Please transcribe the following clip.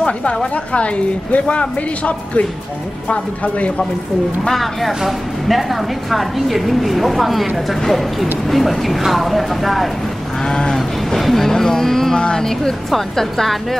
ต้องอธิบายว่าถ้าใครเรียกว่าไม่ได้ชอบกลิ่นของความเป็นทะเลความเป็นปูมากเนี่ยครับแนะนำให้ทานยิ่งเย็นยิ่งดีเพราะความเย็นอาจจะกลบกลิ่นที่เหมือนกลิ่นคาวเนี่ยครับได้ แล้วลองอยู่ข้างล่าง อันนี้คือสอนจัดจานด้วย